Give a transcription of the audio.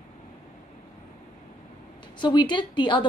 So we did the other